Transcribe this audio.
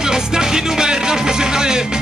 Ostatni numer na pożegnanie.